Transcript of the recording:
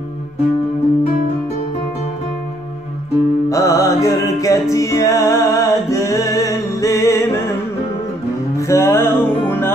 Agir ketiye dilê min xewna.